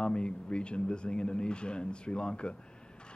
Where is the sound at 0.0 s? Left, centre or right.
Left.